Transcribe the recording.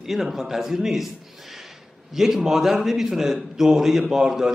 این امکان پذیر نیست. یک مادر نمی‌تونه دوره بارداری.